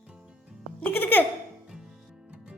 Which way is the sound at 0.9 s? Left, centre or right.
Left.